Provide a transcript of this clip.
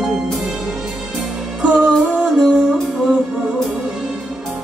この。